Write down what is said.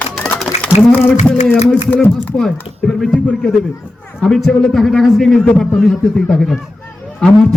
আমার আরেক ছেলে, আমার ছেলে ফার্স্ট বয়, এবার মেট্রিক পরীক্ষা দেবে। আমি ইচ্ছে করলে তাকে ঢাকা সিটি নিয়ে যেতে পারতাম, আমি হাতে থেকে তাকে আমার।